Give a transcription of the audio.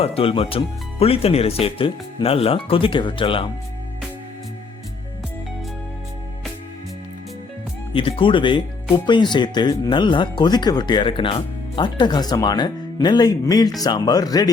தூள் மற்றும் புளித்தண்ணீரை சேர்த்து நல்லா கொதிக்க விட்டுறலாம். இது கூடவே உப்பையும் சேர்த்து நல்லா கொதிக்க விட்டு இறக்குனா அட்டகாசமான நெல்லை மீல் சாம்பார் ரெடி.